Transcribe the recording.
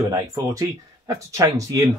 An 840, have to change the